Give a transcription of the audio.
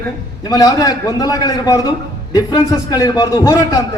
ನಿಮ್ಮಲ್ಲಿ ಯಾವುದೇ ಗೊಂದಲಗಳಿರಬಾರ್ದು, ಡಿಫ್ರೆನ್ಸಸ್ಗಳಿರಬಾರ್ದು. ಹೋರಾಟ ಅಂತ.